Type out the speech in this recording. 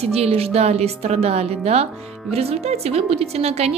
Сидели, ждали и страдали, да. В результате вы будете на коне.